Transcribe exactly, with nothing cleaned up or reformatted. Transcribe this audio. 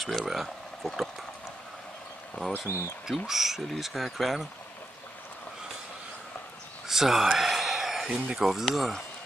Ved at være brugt op. Der er også en juice, jeg lige skal have kværnet. Så inden det går videre.